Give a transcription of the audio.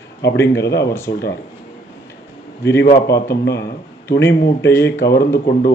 அப்படிங்கிறத அவர் சொல்கிறார். விரிவாக பார்த்தோம்னா, துணி மூட்டையை கவர்ந்து கொண்டு.